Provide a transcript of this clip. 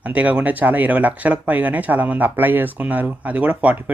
అంతేకాకుండా చాలా 20 లక్షలకు పైగానే చాలామంది అప్లై చేసుకున్నారు. అది కూడా 45.